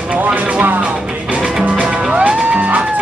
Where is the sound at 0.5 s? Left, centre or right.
Right.